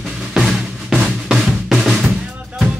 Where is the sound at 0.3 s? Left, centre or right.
Centre.